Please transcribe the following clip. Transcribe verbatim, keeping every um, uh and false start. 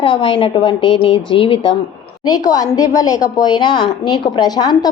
మైనటువంటి నీ జీవితం నీకు అందివ్వలేకపోయినా నీకు ప్రశాంత.